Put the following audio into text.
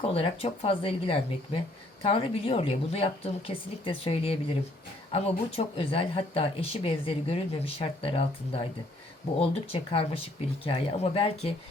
Olarak çok fazla ilgilenmek mi? Tanrı biliyor ya, bunu yaptığımı kesinlikle söyleyebilirim. Ama bu çok özel, hatta eşi benzeri görülmemiş şartlar altındaydı. Bu oldukça karmaşık bir hikaye ama belki.